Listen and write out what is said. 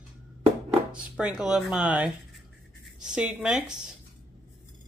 Sprinkle of my seed mix.